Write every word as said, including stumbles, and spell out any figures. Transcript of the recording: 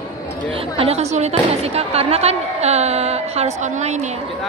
Ya, Ada kesulitan nggak sih, Kak? Karena kan uh, harus online ya. Kita.